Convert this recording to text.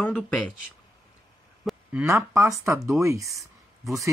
Do patch. Na pasta 2, você